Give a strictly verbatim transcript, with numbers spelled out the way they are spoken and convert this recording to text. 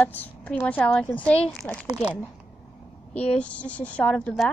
That's pretty much all I can say. Let's begin. Here's just a shot of the back.